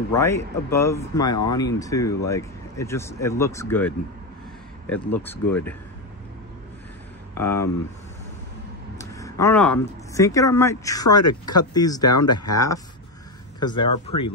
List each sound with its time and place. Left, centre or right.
0.1 s speech: centre
7.3 s speech: centre
8.9 s speech: centre